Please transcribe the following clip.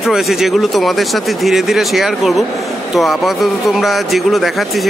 রয়েছে যেগুলো তোমাদের সাথে ধীরে ধীরে শেয়ার করব। তো আপাতত তোমরা যেগুলো দেখাচ্ছি।